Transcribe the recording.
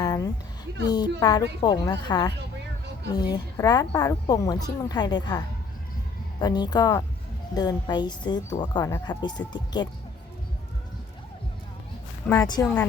าร มีปาลูกโป่งนะคะ มีร้านปาลูกโป่งเหมือนที่เมืองไทยเลยค่ะ ตอนนี้ก็เดินไปซื้อตั๋วก่อนนะคะ ไปซื้อ ticket มาเที่ยวงาน